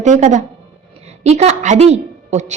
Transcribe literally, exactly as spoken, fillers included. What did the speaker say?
కదా. ఇక అది వచ్చే.